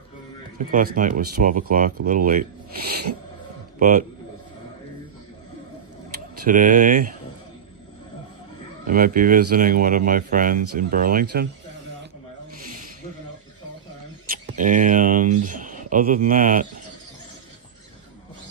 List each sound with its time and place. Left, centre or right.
0.7 s speech: right
6.4 s speech: right
8.8 s speech: right
14.6 s speech: centre